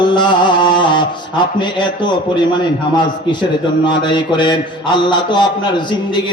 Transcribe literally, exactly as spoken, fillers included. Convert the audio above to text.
আল্লাহ, আপনি এত পরিমাণে নামাজ কিসের জন্য আদায় করেন? আল্লাহ তো আপনার জিন্দেগি।